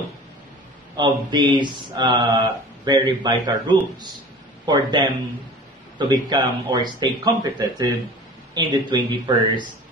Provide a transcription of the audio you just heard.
Of these very vital rules for them to become or stay competitive in the 21st